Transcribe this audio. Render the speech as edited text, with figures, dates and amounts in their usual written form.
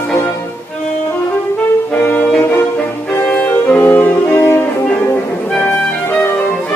(no speech)